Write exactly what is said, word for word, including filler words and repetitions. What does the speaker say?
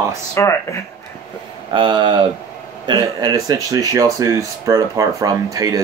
Alright. Uh, and, and essentially she also spread apart from Titus.